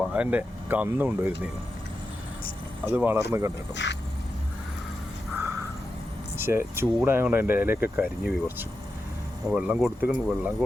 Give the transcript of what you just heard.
വാഴന്റെ കന്ന് കൊണ്ടുവരുന്നതിന് അത് വളർന്ന് കണ്ടു കേട്ടോ. പക്ഷേ ചൂടായതുകൊണ്ട് അതിന്റെ ഇലയൊക്കെ കരിഞ്ഞു പോയി കുറച്ച്. വെള്ളം കൊടുത്ത്.